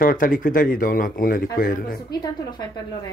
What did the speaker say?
Volta liquida gli do una di quelle. Allora, questo qui tanto lo fai per Lorenzo.